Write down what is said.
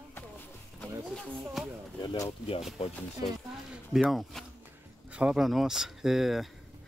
Ela é autoguiada, pode vir sozinha. Bião, fala pra nós.